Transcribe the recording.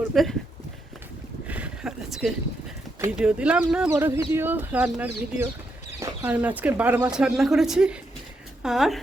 করবে। আর আজকে ভিডিও দিলাম না, বড় ভিডিও, রান্নার ভিডিও, কারণ আজকে বার মাছ রান্না করেছি আর।